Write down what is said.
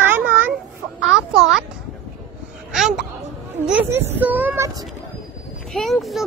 I'm on a fort and this is so much things.